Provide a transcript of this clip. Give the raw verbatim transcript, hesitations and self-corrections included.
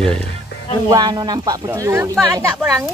Iya, iya. Dua anu nampak petiu. Nampak tak berang.